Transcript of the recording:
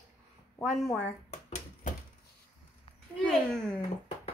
One more.